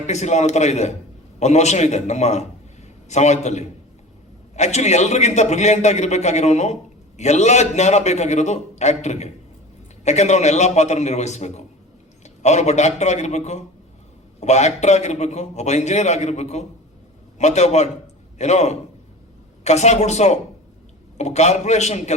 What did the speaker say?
Practice ಇಲ್ಲ ಅನ್ನೋ ಥರ ಇದೆ, ಒಂದು ನೋಷನ್ ಇದೆ ನಮ್ಮ ಸಮಾಜದಲ್ಲಿ. ಆಕ್ಚುಲಿ ಎಲ್ರಿಗಿಂತ ಬ್ರಿಲಿಯಂಟ್ ಆಗಿರ್ಬೇಕಾಗಿರೋನು, ಎಲ್ಲ ಜ್ಞಾನ ಬೇಕಾಗಿರೋದು ಆಕ್ಟರ್ಗೆ. ಯಾಕಂದ್ರೆ ಅವನು ಎಲ್ಲ ಪಾತ್ರ ನಿರ್ವಹಿಸಬೇಕು. ಅವನೊಬ್ಬ ಡಾಕ್ಟರ್ ಆಗಿರ್ಬೇಕು, ಒಬ್ಬ ಆಕ್ಟರ್ ಆಗಿರ್ಬೇಕು, ಒಬ್ಬ ಇಂಜಿನಿಯರ್ ಆಗಿರ್ಬೇಕು, ಮತ್ತೆ ಒಬ್ಬ ಏನೋ ಕಸ ಗುಡಿಸೋ ಒಬ್ಬ ಕಾರ್ಪೊರೇಷನ್.